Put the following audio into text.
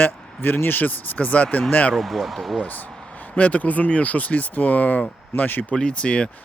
Вірніше сказати, не роботи. Ось. Ну, я так розумію, що слідство нашій поліції.